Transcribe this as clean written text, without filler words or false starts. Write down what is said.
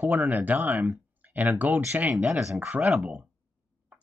Quarter and a dime and a gold chain. That is incredible.